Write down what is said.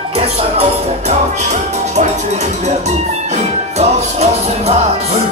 Gestern auf der Couch, heute in der Booth. Raus aus dem Harz.